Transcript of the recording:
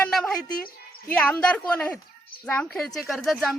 माहिती की आमदार कोण आहेत जामखेडचे, कर्जत.